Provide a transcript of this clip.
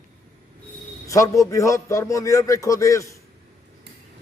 সর্ববৃহৎ ধর্মনিরপেক্ষ দেশ।